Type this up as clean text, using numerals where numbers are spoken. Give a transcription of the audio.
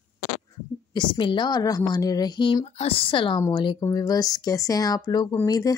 बिस्मिल्लाहिर्रहमानिर्रहीम। अस्सलाम वालेकुम व्यूअर्स, कैसे हैं आप लोग? उम्मीद है।